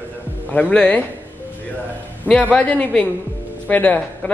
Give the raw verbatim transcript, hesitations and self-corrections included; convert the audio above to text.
Alhamdulillah ya. Ini apa aja nih, Ping? Sepeda. Kenapa?